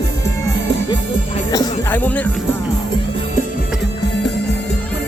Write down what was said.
ถ่ายมุมเนี้ย